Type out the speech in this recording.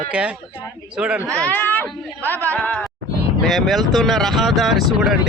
Okay చూడండి friends, మేము వెళ్తున్న రహదారి చూడండి.